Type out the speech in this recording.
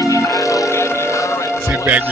Sit back.